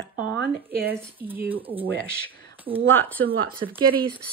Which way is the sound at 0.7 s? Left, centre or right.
Centre.